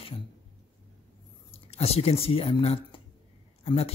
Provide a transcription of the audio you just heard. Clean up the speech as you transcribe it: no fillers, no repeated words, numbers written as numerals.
As you can see, I'm not.